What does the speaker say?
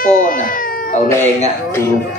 Pona, kaulâ enga' ghuru.